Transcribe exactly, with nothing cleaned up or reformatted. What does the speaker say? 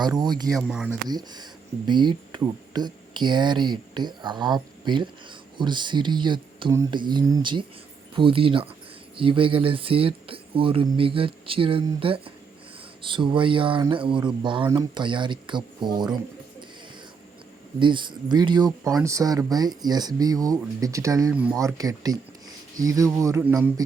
ஆரோக்கியமானது. Beetroot, carrot, apple, ஒரு சிறிய துண்டு இஞ்சி, புதினா இவைகளை சேர்த்து ஒரு மிகச்சிறந்த சுவையான ஒரு பானம் தயாரிக்க போகிறோம். This video sponsor by S B O Digital Marketing. இது ஒரு நம்பிக்கை.